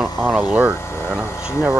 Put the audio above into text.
On alert, man. She never.